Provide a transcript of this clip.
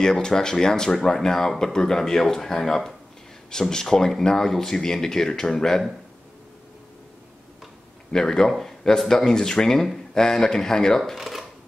Able to actually answer it right now, but we're going to be able to hang up. So I'm just calling it now. You'll see the indicator turn red. There we go. That means it's ringing, and I can hang it up.